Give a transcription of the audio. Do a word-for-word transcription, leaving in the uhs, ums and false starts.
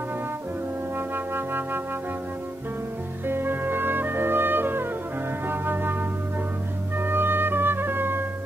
(no speech)